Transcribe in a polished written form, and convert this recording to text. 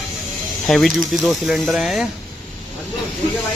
Heavy duty 2 cylinder हैं।